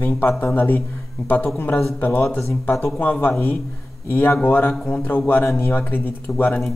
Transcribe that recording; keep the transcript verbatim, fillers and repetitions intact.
Vem empatando ali, empatou com o Brasil de Pelotas, empatou com o Avaí e agora contra o Guarani. Eu acredito que o Guarani